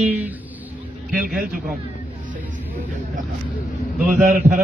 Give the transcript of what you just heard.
खेल खेल चुका हूँ। 2018।